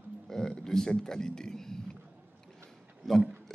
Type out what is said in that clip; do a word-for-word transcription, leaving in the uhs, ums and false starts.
euh, de cette qualité. Donc,